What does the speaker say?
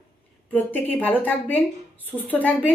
প্রত্যেকেই ভালো থাকবেন, সুস্থ থাকবেন।